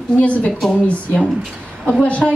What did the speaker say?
Niezwykłą misję. Ogłaszają.